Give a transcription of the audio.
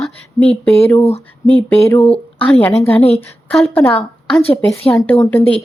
మీ పేరు, మీ పేరు అని అనగానే కల్పన అని చెప్పేసి అంటూ ఉంటుంది.